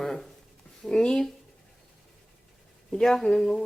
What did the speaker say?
Ні. Вдягнено.